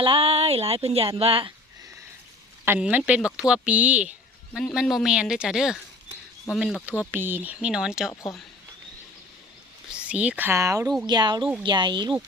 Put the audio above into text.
หลายหลายเพิ่นย่านว่า อันมันเป็นบักทั่วปี มันบ่แมนเด้อจ้ะเด้อ บ่แม่นบักทั่วปีนี่มีหนอนเจาะพร้อม สีขาวลูกยาวลูกใหญ่ลูก